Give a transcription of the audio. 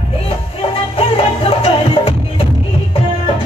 1 lakh lakh.